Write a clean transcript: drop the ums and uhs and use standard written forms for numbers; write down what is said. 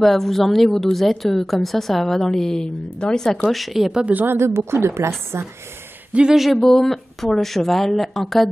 Vous emmenez vos dosettes, comme ça, ça va dans les sacoches et il n'y a pas besoin de beaucoup de place. Du VG Baume pour le cheval en cas